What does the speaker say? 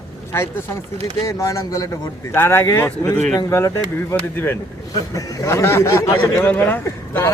সাহিত্য সংস্কৃতিতে 9 নং ব্যালটে ভোট দিন। তার আগে 19 নং ব্যালটে বিপদে দিবেন। বলবো না?